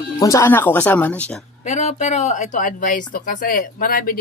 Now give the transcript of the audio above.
Kung saan ako, kasama na siya. Pero ito advice to kasi marami.